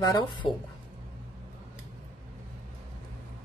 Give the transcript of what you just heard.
Ao fogo.